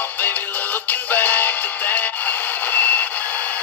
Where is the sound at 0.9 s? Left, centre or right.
Left.